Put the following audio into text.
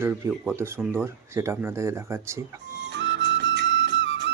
View কত সুন্দর সেটা আপনাদেরকে দেখাচ্ছি।